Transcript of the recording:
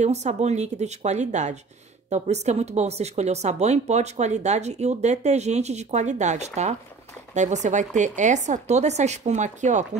Um sabão líquido de qualidade. Então, por isso que é muito bom você escolher o sabão em pó de qualidade e o detergente de qualidade, tá? Daí você vai ter toda essa espuma aqui, ó, com